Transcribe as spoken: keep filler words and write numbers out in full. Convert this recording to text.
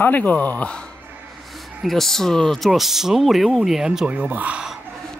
他那个应该是做了十五六年左右吧。